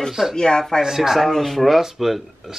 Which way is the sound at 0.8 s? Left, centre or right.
Centre.